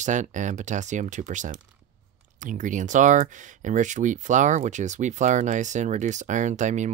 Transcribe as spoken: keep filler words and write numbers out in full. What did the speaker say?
And potassium two percent. Ingredients are enriched wheat flour, which is wheat flour, niacin, reduced iron, thiamine.